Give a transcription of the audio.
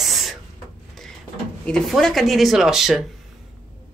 With the full HD resolution.